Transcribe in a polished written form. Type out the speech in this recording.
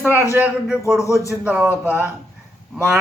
రాజశేఖర రెడ్డి కొడుకు వచ్చిన తర్వాత మా.